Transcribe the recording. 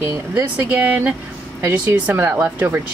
This again, I just used some of that leftover